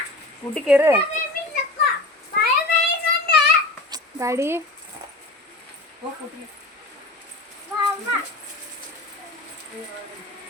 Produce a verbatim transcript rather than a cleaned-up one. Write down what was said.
കൂട്ടി കയറ്. ഗാഡി.